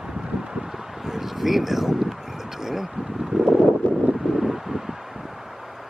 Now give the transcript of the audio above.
There's the female in between them.